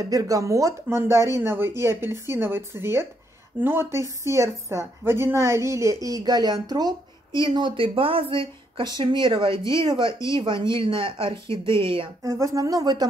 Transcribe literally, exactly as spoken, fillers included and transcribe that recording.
Бергамот, мандариновый и апельсиновый цвет, ноты сердца, водяная лилия и галиантроп, и ноты базы, кашемировое дерево и ванильная орхидея. В основном в этом